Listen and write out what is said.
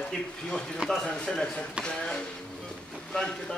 Tippjuhtide tasemel selleks, et kantida.